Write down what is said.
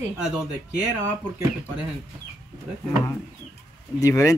A donde quiera, va, porque se parecen. Ajá. Diferente.